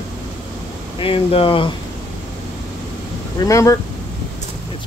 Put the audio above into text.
And remember, it's